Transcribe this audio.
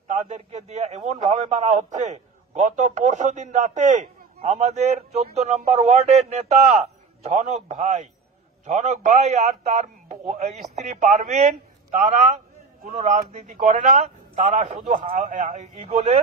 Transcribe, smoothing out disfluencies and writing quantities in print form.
তাদেরকে দিয়ে এমন ভাবে মারা হচ্ছে। গত পরশুদিন রাতে আমাদের 14 নম্বর ওয়ার্ডের নেতা ঝনক ভাই আর তার স্ত্রী পারভিন, তারা কোনো রাজনীতি করে না, তারা শুধু ইগলের।